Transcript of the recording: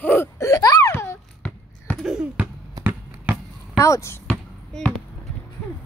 Ouch.